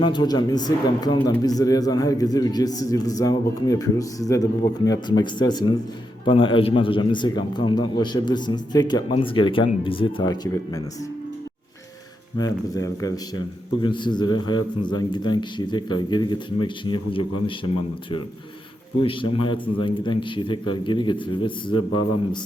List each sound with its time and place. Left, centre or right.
0.0 s speech: centre
12.4 s speech: centre
19.0 s a man's voice: centre